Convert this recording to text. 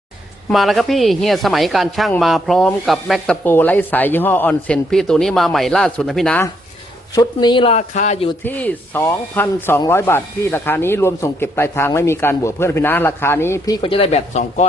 มาแล้วครับพี่เฮียสมัยการช่างมาพร้อมกับแม็กตะปูไร้สายยี่ห้อออนเซนพี่ตัวนี้มาใหม่ล่าสุดนะพี่นะ ชุดนี้ราคาอยู่ที่ 2,200 บาทพี่ราคานี้รวมส่งเก็บปลายทางไม่มีการบวกเพิ่มพี่นะ ราคานี้พี่ก็จะได้แบต2ก้อน